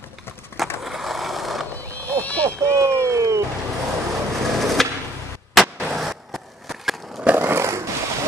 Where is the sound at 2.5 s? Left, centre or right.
Right.